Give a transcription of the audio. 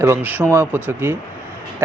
এবং সময় উপযোগী।